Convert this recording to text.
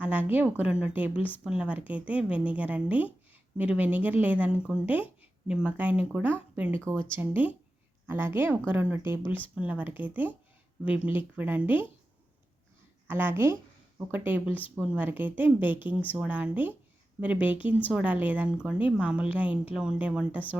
అలాగే ఒక 2 టేబుల్ స్పూన్ల వరకు అయితే వెనిగర్ అండి. మీరు వెనిగర్ లేదనుకుంటే నిమ్మకాయని కూడా పిండుకోవచ్చండి. అలాగే ఒక 2 టేబుల్ స్పూన్ల వరకు అయితే విమ్ లిక్విడ్ అండి. అలాగే 1 టేబుల్ స్పూన్ వరకు అయితే బేకింగ్ సోడా అండి. మీరు బేకింగ్ సోడా లేదనుకోండి, మామూలుగా ఇంట్లో ఉండే వంట సోడా.